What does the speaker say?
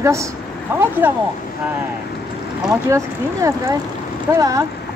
だし、玉木だもん。はい。玉木らしくていいんじゃないですかね。ただ。